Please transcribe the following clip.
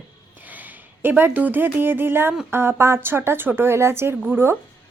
এবার দুধে দিয়ে দিলাম 5-6টা ছোটো এলাচের গুঁড়ো।